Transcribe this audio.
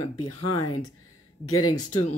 Behind getting student